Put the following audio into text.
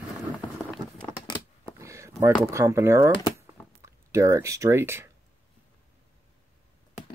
Michael Campanaro, Derek Strait.